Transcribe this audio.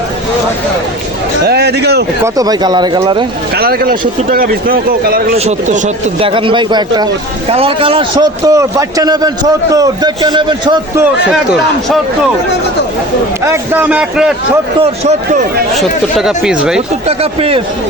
এদিকে। কত ভাই কালারে কালারে? কালার কালার 70 টাকা piece. Colour colour. 70 70। দেখান ভাই কয়েকটা। কালার কালার 70, বাচ্চা নেবেন 70, দেখে নেবেন 70, একদম 70, একদম এক রেট 70 70। 70 টাকা পিস ভাই। 70 টাকা পিস।